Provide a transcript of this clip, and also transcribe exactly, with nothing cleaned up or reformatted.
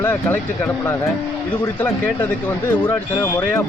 கலெக்டருக்கு அனுப்புனாங்க. இது குறித்தெல்லாம் கேட்டதுக்கு வந்து ஊராட்சி தலைவர் முறையாக.